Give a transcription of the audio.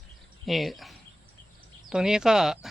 นี่ ตรงนี้ก็